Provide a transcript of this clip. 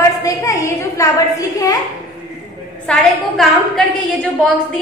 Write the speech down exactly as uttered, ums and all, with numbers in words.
देख रहे हैं, ये जो फ्लावर्स लिखे हैं सारे को काउंट करके ये जो बॉक्स दिया।